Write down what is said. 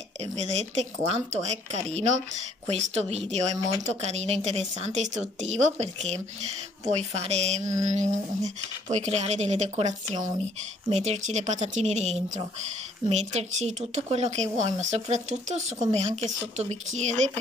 E vedete quanto è carino questo video, è molto carino, interessante, istruttivo, perché puoi creare delle decorazioni, metterci le patatine dentro, metterci tutto quello che vuoi, ma soprattutto come anche sotto bicchiere.